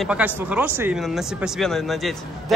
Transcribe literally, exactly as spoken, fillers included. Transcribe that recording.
По качеству хорошие, именно на по себе надеть. Да.